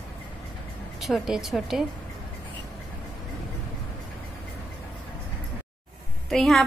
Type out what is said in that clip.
छोटे छोटे। तो यहाँ।